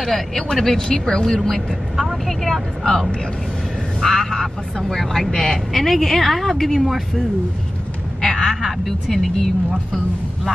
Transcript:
It would have been cheaper if we would have went to, oh, I can't get out this. Oh, okay. IHOP or somewhere like that. And IHOP give you more food. And IHOP do tend to give you more food.